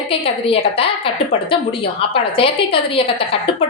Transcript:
கதிரியக்கத்தை கட்டுப்படுத்த முடியும். அப்போ செயற்கை கதிரியக்கத்தை கட்டுப்படுத்த.